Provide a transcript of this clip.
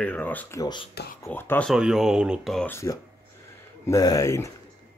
Ei raski ostaa. Kohta se on joulu taas ja näin.